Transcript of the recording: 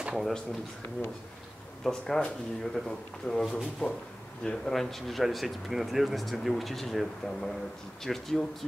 О, даже смотрите, сохранилась доска и вот эта вот группа, где раньше лежали всякие принадлежности для учителя, там чертилки.